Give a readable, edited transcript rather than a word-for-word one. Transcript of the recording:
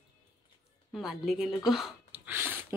ମାଲିକ ଲୋକ।